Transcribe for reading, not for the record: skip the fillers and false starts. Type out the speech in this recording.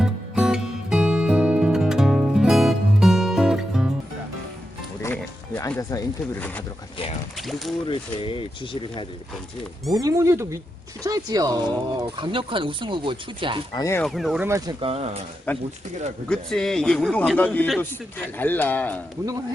우리 앉아서 인터뷰를 좀 하도록 할게요. 누구를 제일 주시를 해야 될 건지. 뭐니 뭐니 해도 추자지요. 강력한 우승 후보 추자. 아니에요. 근데 오랜만에 치니까 못 치더라. 그치. 이게 운동 감각이 또 달라. 운동을.